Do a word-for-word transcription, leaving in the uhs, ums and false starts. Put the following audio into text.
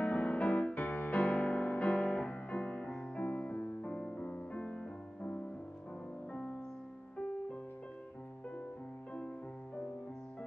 (no speech)